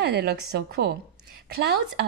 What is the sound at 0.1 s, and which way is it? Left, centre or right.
Speech, right.